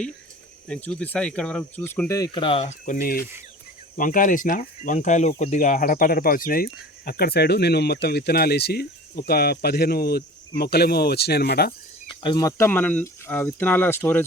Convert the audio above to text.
నేను చూపిస్తా. ఇక్కడ వరకు చూసుకుంటే ఇక్కడ కొన్ని వంకాయలు వేసిన వంకాయలు కొద్దిగా హడపదడప వచ్చినాయి. అక్కడ సైడు నేను మొత్తం విత్తనాలు వేసి ఒక 15 మొక్కలేమో వచ్చినాయి అనమాట. అవి మొత్తం మనం విత్తనాల స్టోరేజ్.